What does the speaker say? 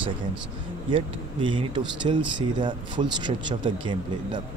Seconds. Yet we need to still see the full stretch of the gameplay. The